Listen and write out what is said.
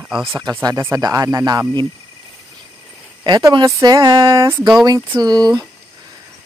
O, sa kalsada, sa daanan namin. Eto mga sis, going to